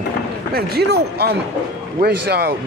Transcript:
Ma'am, do you know where's